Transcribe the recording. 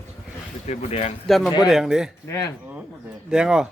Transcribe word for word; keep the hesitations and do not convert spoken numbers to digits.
เจอบุแดง ยันมันบ่แดงดิ แดง แดงอ๋อ.